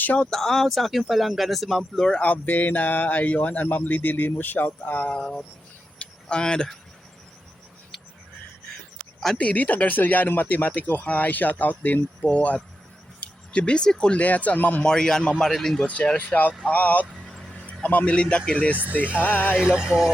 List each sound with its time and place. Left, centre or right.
0.2 s speech: centre
2.2 s speech: left
5.1 s a man's voice: centre
6.0 s a sound: centre
9.4 s speech: left
13.1 s a sound: left
13.9 s speech: centre
14.8 s a man's voice: centre
15.9 s speech: left
17.5 s a sound: left
17.8 s speech: left
19.2 s speech: left
19.6 s music: centre